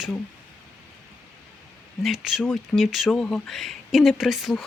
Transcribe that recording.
Не чуть нічого і не прислухається.